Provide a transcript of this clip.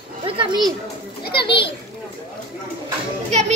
Look at me. Look at me. Look at me.